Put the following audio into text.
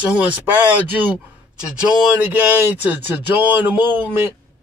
Who inspired you to join the game, to join the movement?